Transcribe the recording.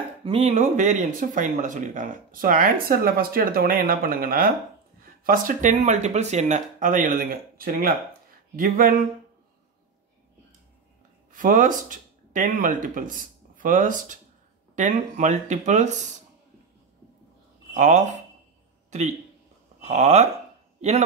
மீனும் வேரியன்ஸும் ஃபைண்ட் பண்ண சொல்லியிருக்காங்க. ஸோ ஆன்சரில் ஃபஸ்ட்டு எடுத்த உடனே என்ன பண்ணுங்கன்னா, ஃபஸ்ட்டு 10 மல்டிபிள்ஸ் என்ன அதை எழுதுங்க. சரிங்களா? Given first 10 multiples, first 10 multiples of 3 are என்னென்ன?